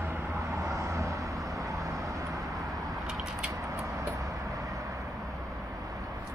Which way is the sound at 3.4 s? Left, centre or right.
Right.